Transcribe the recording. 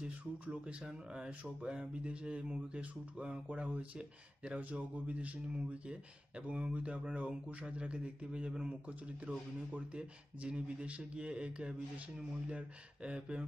যে shoot location সব বিদেশে এই মুভিকে শ্যুট করা হয়েছে, যেটা হচ্ছে ওগো বিদেশিনী মুভিকে। এবং এই মুভিতে আপনারা অঙ্কুশ হাজরাকে দেখতে পেয়ে যাবেন মুখ্য চরিত্রে অভিনয় করতে, যিনি বিদেশে গিয়ে এক বিদেশিনী মহিলার প্রেমে।